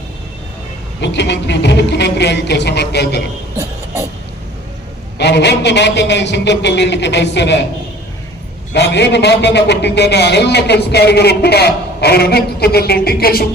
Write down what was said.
ಮುಖ್ಯಮಂತ್ರಿ, ಉಪಮುಖ್ಯಮಂತ್ರಿಯಾಗಿ ಕೆಲಸ ಮಾಡ್ತಾ ಇದ್ದಾರೆ. ನಾನು ಒಂದು ಮಾತನ್ನ ಈ ಸಂದರ್ಭದಲ್ಲಿ ಹೇಳಲಿಕ್ಕೆ ಬಯಸ್ತೇನೆ. ನಾನೇನು ಮಾತನ್ನ ಕೊಟ್ಟಿದ್ದೇನೆ, ಆ ಎಲ್ಲ ಕೆಲಸ ಕಾರ್ಯಗಳು ಕೂಡ ಅವರ ನೇತೃತ್ವದಲ್ಲಿ ಡಿಕೆ.